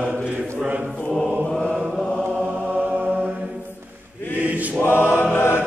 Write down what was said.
Different form of life, each one a